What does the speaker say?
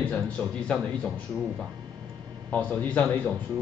成手机上的一种输入法。好，手机上的一种输入。